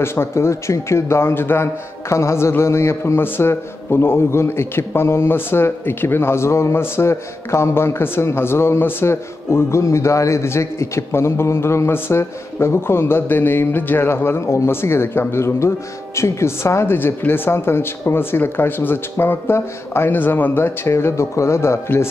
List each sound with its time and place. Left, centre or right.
0.0 s a man's voice: left